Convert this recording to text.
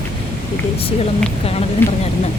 വിദേശികളൊന്നും കാണരുതെന്ന് പറഞ്ഞായിരുന്നു.